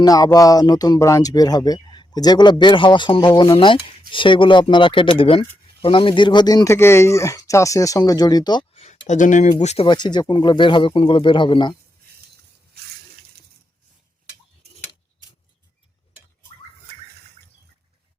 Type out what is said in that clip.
আবার নতুন ব্রাঞ্চ বের হবে। যেগুলো বের হওয়ার সম্ভাবনা নাই সেগুলো আপনারা কেটে দেবেন, কারণ আমি দীর্ঘদিন থেকে এই চাষের সঙ্গে জড়িত, তার জন্য আমি বুঝতে পারছি যে কোনগুলো বের হবে কোনগুলো বের হবে না।